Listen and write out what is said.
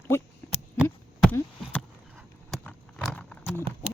อุ๊ย